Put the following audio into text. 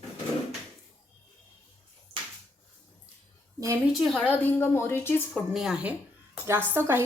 नेहमीची हळद, हिंग, मोहरीचीच फोडणी आहे, जास्त काही.